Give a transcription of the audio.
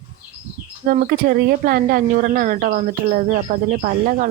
നമുക്ക് ചെറിയ പ്ലാന്റ് 500 എണ്ണമാണ് കേട്ടോ വന്നിട്ടുള്ളത്. അപ്പോൾ അതിൽ പല